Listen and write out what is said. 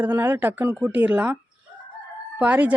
டக்குன்னு கூட்டிடலாம். பாரிஜாதம்.